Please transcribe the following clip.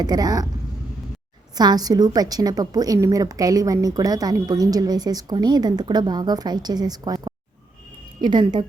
దగ్గర సాసులు, పచ్చెనపప్పు, ఎండుమిరపకాయలు ఇవన్నీ కూడా తాలింపు గింజలు వేసేసుకొని ఇదంతా కూడా బాగా ఫ్రై చేసేసుకోవాలి. ఇదంతా.